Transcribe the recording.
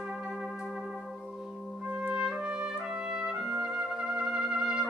(no speech)